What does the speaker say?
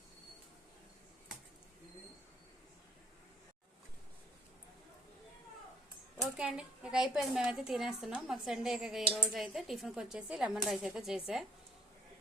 Okay అండి, ఇక అయిపోయింది. మేమైతే తినేస్తున్నాం. మాకు సండే ఇక ఈ రోజు అయితే టిఫిన్కి వచ్చేసి లెమన్ రైస్ అయితే చేసా.